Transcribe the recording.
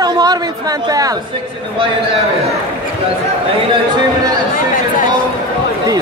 3:30 ment el! 6 in the weigh-in area. That's Aino Tuominen and Susan Hong.